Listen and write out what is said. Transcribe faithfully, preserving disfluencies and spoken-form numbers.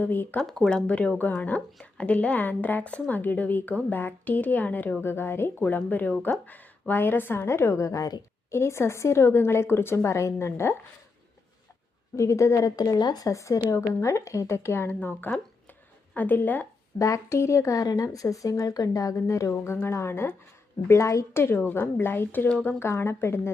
വീക്കം കുളമ്പ് രോഗമാണ്. അതിൽ ആന്ത്രാക്സും അകിട് വീക്കവും ബാക്ടീരിയയാണ് രോഗകാരി, കുളമ്പ് രോഗം വൈറസാണ് രോഗകാരി. ഇനി സസ്യരോഗങ്ങളെക്കുറിച്ചും പറയുന്നുണ്ട്. വിവിധ തരത്തിലുള്ള സസ്യരോഗങ്ങൾ ഏതൊക്കെയാണെന്ന് നോക്കാം. അതിൽ ബാക്ടീരിയ കാരണം സസ്യങ്ങൾക്കുണ്ടാകുന്ന രോഗങ്ങളാണ് ബ്ലൈറ്റ് രോഗം. ബ്ലൈറ്റ് രോഗം കാണപ്പെടുന്നത്.